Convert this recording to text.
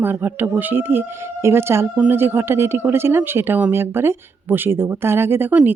মার ঘরটা বসিয়ে দিয়ে এবার চাল পূর্ণ যে ঘরটা রেডি করেছিলাম সেটাও আমি একবারে বসিয়ে দেবো। তার আগে দেখো।